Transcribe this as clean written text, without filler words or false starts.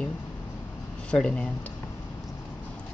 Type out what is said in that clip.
Ferdinand.